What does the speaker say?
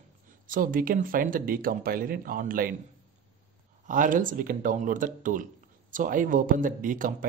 So we can find the decompiler in online, or else we can download the tool. So I open the